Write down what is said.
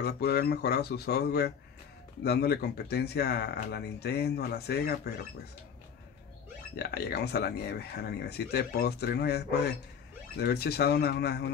Verdad pude haber mejorado su software, dándole competencia a la Nintendo, a la Sega, pero pues ya llegamos a la nieve, a la nievecita de postre, ¿no? Ya después de haber echado una